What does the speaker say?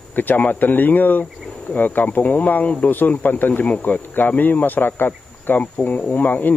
Kecamatan Linge, Kampung Umang, Dusun Pantan Jemuket. Kami masyarakat Kampung Umang ini.